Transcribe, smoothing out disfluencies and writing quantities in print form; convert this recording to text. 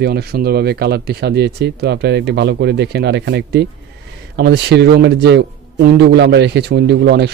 দিয়ে অনেক সুন্দরভাবে কালারটি সাজিয়েছি। তো আপনারা একটি ভালো করে দেখেন। আর এখানে একটি আমাদের সিঁড়ি রুমের যে উইন্ডোগুলো আমরা রেখেছি, উইন্ডোগুলো অনেক।